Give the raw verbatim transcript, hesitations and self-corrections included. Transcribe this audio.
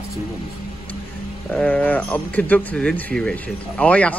Two runs. Uh, I'm conducting an interview, Richard. I asked.